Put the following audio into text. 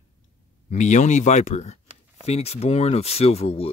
Meoni Viper, Phoenixborn of Silverwood.